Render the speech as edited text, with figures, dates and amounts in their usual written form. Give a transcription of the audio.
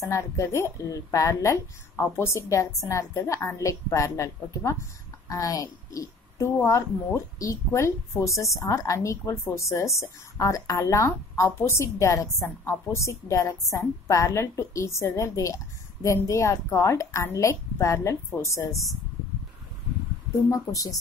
இருக்கிறது parallel, opposite டைரக்ஷனாக இருக்கிறது unlike parallel. ஓகேவா? Two or more equal forces or unequal forces are along opposite direction parallel to each other, then they are called unlike parallel forces. Two more questions.